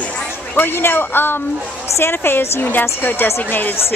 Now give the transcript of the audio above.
Well, you know, Santa Fe is UNESCO designated city.